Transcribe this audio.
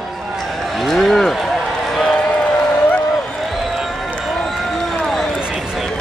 Yeah.